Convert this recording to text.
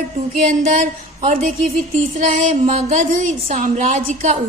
2 के अंदर। और देखिए फिर तीसरा है मगध साम्राज्य का।